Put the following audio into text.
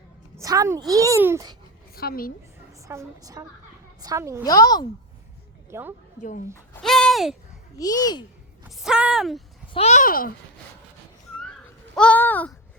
3인. 3인. 3, 3, 3인. 0. 0. 0. 1. 2. 3. 4. 5.